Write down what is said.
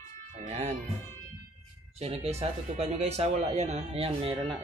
Ayan. So yun guys ha, tutukan nyo guys ha, wala yan ha. Ayan, meron na.